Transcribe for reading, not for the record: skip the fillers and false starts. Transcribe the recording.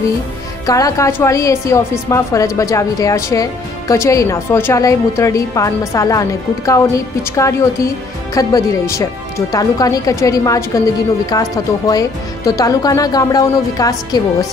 કાળા કાચવાળી એસી ઓફિસમાં ફરજ બજાવી રહ્યા છે. કચેરીના શૌચાલય મૂતરડી, પાન મસાલા અને ગુટકાઓની પિચકારીઓથી ખદબદી રહી છે. જો તાલુકાની કચેરીમાં જ ગંદકીનો વિકાસ થતો હોય તો તાલુકાના ગામડાઓનો વિકાસ કેવો હશે?